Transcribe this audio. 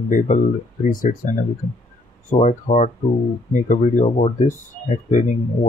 Babel presets and everything. So I thought to make a video about this, explaining.